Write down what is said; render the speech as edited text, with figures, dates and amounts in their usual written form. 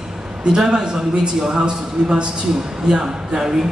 The driver is on the way to your house to deliver stew, yam, gari.